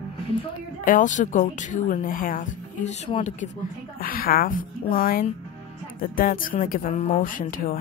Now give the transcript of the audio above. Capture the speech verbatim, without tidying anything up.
I also go two and a half. You just want to give a half line, that that's gonna give a motion to